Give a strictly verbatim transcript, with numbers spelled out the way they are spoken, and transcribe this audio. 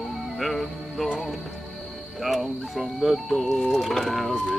And on, down from the door where.